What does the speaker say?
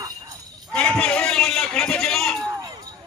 Kadapa rural మండలం, కడప జిల్లా.